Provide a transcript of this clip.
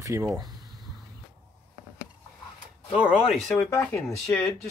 A few more. Alrighty, so we're back in the shed.